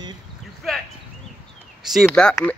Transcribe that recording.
You bet. See if back.